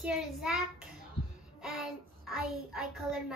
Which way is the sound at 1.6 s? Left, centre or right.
Centre.